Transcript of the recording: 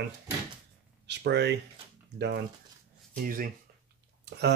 Spray, done, easy.